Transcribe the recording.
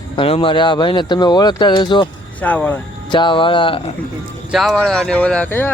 અને અમારે આ ભાઈને તમે ઓળખતા જ હશો. ચા વાળા. ચા વાળા, ચા વાળા અને ઓલા કયા.